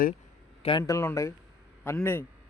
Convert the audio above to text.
క్యాంటీన్లు ఉన్నాయి అన్నీ.